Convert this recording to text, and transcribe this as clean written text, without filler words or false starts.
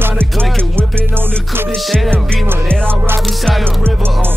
Tryna click it, whipping on the coupe, this shit ain't Beamer. That I ride beside the river.